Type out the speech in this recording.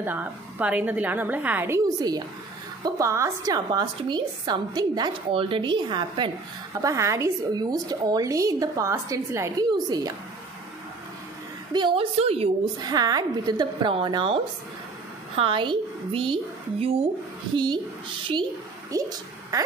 പറയുന്നതിലാണ് നമ്മൾ had use ചെയ്യുക. അപ്പോൾ past means something that already happen. അപ്പോൾ had is used only in the past ടെൻസിലായിരിക്കും use ചെയ്യുക. We also use had with the pronouns I, we, you, he, she, it and.